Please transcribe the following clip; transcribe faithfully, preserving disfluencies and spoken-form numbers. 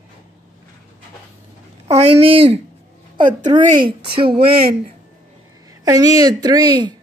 I need a three to win. I need a three.